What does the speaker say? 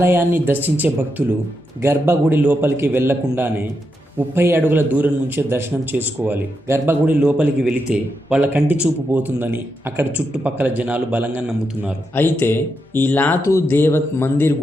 ఆలయాన్ని దర్శించే భక్తులు గర్భగుడి లోపలికి వెళ్లకుండానే 30 అడుగుల దూరం నుంచే దర్శనం చేసుకోవాలి. గర్భగుడి లోపలికి వెళితే వాళ్ళ కంటి చూపు పోతుందని అక్కడ చుట్టుపక్కల జనాలు బలంగా నమ్ముతున్నారు. అయితే ఈ లాతు దేవత్ మందిర్.